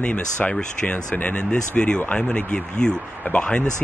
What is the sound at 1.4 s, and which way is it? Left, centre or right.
Speech, left.